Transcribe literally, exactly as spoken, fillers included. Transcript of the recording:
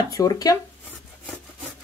Терке.